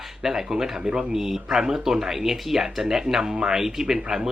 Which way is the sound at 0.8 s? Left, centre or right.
Right.